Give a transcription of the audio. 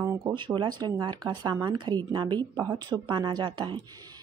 को 16 श्रृंगार का सामान खरीदना भी बहुत शुभ माना जाता है।